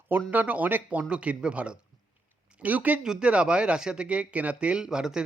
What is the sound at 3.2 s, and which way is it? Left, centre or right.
Speech, right.